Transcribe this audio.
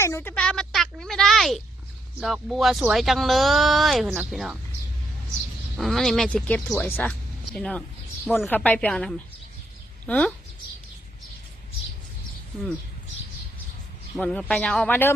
หนูจะไปเอามาตักนี่ไม่ได้ ดอกบัวสวยจังเลยพุ่นนะพี่น้อง มันนี่แม่จะเก็บถ้วยซะพี่น้อง หม่นเข้าไปเพียงนะ ฮะ หม่นเข้าไปยังออกมาเด้อ